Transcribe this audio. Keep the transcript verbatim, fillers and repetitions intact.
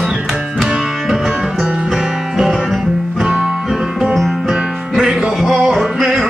Make a hard man.